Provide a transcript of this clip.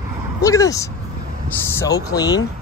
Look at this. So clean.